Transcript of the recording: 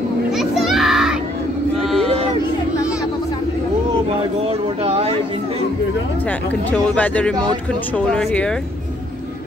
Wow. Oh my God, what a eye! Controlled by the remote controller here.